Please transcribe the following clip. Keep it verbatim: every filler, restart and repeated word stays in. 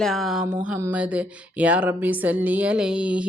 മുഹമ്മദ് യാ റബ്ബി സല്ലി അലൈഹി.